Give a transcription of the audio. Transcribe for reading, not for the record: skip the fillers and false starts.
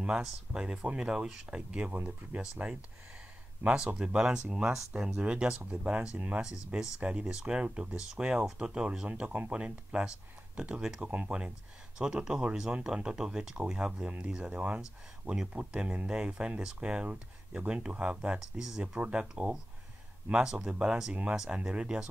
Mass by the formula which I gave on the previous slide. Mass of the balancing mass times the radius of the balancing mass is basically the square root of the square of total horizontal component plus total vertical components. So total horizontal and total vertical, we have them. These are the ones. When you put them in there, you find the square root, you're going to have that. This is a product of mass of the balancing mass and the radius.